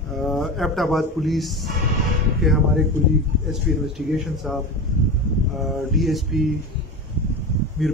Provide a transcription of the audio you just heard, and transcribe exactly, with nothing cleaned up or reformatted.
Abbottabad police के हमारे colleague S P investigation साहब, D S P. Mir.